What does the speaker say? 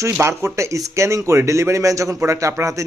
বারকোডটা scanning করে delivery man যখন product আপনার হাতে